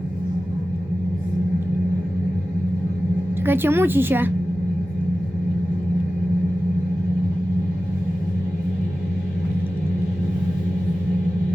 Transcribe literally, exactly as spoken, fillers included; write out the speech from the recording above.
Czekajcie, muci się.